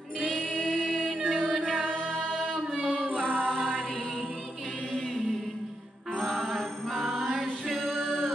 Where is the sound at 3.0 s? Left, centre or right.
Right.